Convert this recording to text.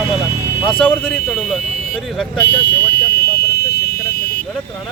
आम्हाला फासावर जरी चढवलं तरी रक्ताच्या शेवटच्या थेंबापर्यंत शेतकऱ्यांसाठी लढत राहणार.